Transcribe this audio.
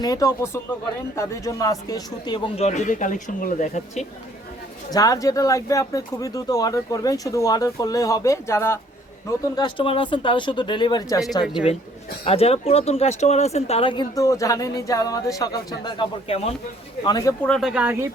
Net অপছন্দ করেন তাদের জন্য আজকে সুতি এবং জর্জেটের কালেকশনগুলো দেখাচ্ছি। যার যেটা লাগবে আপনি খুবই দ্রুত অর্ডার করবেন, শুধু অর্ডার করলেই হবে। যারা নতুন কাস্টমার আছেন তারা শুধু ডেলিভারি চার্জটা দিবেন, আর যারা পুরাতন কাস্টমার আছেন তারা কিন্তু জানেনই যে আমাদের সকাল সন্ধ্যার কাপড় কেমন। অনেকে পুরো টাকা আগেই।